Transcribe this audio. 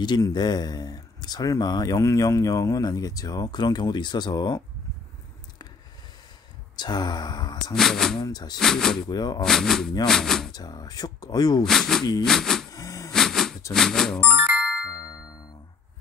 1인데 설마 000은 아니겠죠. 그런 경우도 있어서. 자, 상대방은 자, 11 버리고요. 아, 아니군요. 자, 슉, 어유, 12. 몇 점인가요? 자,